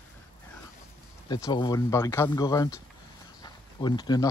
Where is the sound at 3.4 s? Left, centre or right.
Centre.